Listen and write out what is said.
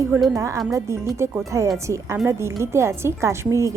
হলো না আমরা দিল্লিতে কোথায় আছি। আমরা দিল্লিতে আছি কাশ্মীরি।